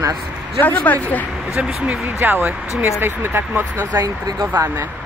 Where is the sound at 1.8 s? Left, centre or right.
Right.